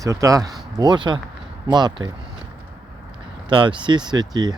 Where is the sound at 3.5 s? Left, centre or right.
Centre.